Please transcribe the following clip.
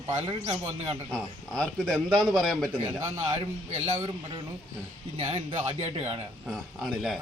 പലരും വന്ന് കണ്ടിട്ടുണ്ട്. ആർക്കും ഇത് എന്താന്ന് പറയാൻ പറ്റുന്നില്ല. എന്താന്ന് ആരും എല്ലാവരും പറയുന്നു, ഞാൻ എന്താ ആദ്യമായിട്ട് കാണുക. ആണല്ലേ?